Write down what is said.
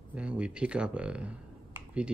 Then we pick up a video.